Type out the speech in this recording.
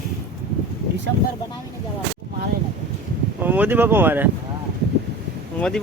December બનાવીને જવાનું મારે ને. મોદી બાપુ મારે. હા. મોદી.